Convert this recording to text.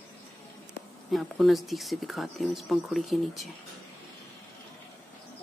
मैं आपको नज़दीक से दिखाती हूँ इस पंखुड़ी के नीचे।